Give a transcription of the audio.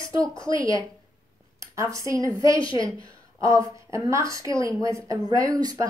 Crystal clear. I've seen a vision of a masculine with a rose